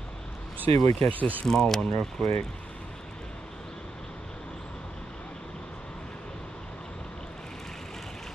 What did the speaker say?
See if we catch this small one real quick.